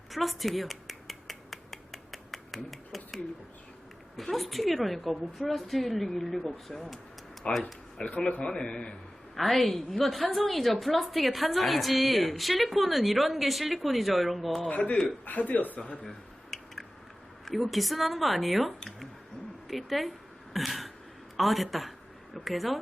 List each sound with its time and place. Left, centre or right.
0.1 s a sound: centre
4.2 s a woman's voice: centre
7.4 s a man's voice: left
8.5 s a man's voice: left
9.3 s a woman's voice: centre
14.7 s a man's voice: left
16.0 s a sound: centre
17.4 s a woman's voice: centre